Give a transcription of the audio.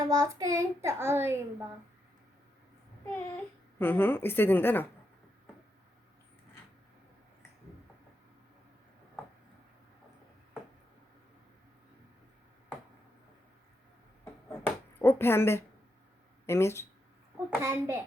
Başka renk de alayım ben. Hı hı. İstediğinden al. O pembe. Emir. O pembe.